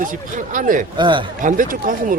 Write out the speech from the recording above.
팔 안에 예. 반대쪽 가슴으로.